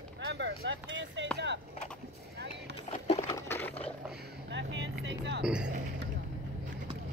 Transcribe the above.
Remember, left hand stays up. Now you just left hand stays up.